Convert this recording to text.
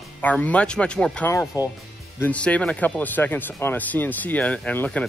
are much, much more powerful than saving a couple of seconds on a CNC and looking at